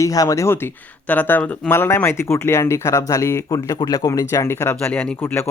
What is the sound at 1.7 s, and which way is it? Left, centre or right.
Speech, left.